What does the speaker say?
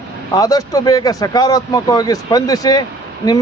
ಆದಷ್ಟು ಬೇಗ ಸಕಾರಾತ್ಮಕವಾಗಿ ಸ್ಪಂದಿಸಿ ನಿಮ್ಮ.